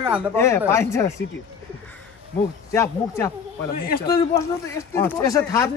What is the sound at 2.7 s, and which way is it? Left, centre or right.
Speech, centre.